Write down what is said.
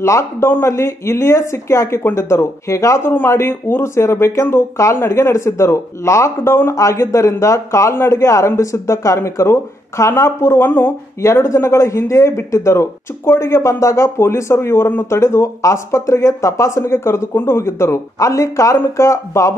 Lock ಡೌನ್ನಲ್ಲಿ ಇಲ್ಲಿಯೇ ಸಿಕ್ಕಿ ಹಾಕಿಕೊಂಡಿದ್ದರು. ಹೇಗಾದರೂ ಮಾಡಿ ಊರು ಸೇರಬೇಕೆಂದು ಕಾಲ್ನಡಿಗೆ ನಡೆಸಿದ್ದರು. ಲಾಕ್ ಡೌನ್ ಆಗಿದ್ದರಿಂದ ಕಾಲ್ನಡಿಗೆ ಆರಂಭಿಸಿದ್ದ ಕಾರ್ಮಿಕರು ಖಾನಾಪುರವನ್ನು 2 ದಿನಗಳ ಹಿಂದೆಯೇ ಬಿಟ್ಟಿದ್ದರು. ಚಿಕ್ಕೋಡಿಗೆ ಬಂದಾಗ ಪೊಲೀಸರು ಇವರನ್ನು ತಡೆದು ಆಸ್ಪತ್ರೆಗೆ ತಪಾಸಣೆಗೆ ಕರೆದುಕೊಂಡು ಹೋಗಿದ್ದರು. ಅಲ್ಲಿ ಕಾರ್ಮಿಕ ಬಾಬು.